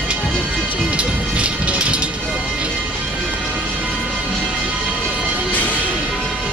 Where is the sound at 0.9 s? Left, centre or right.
Right.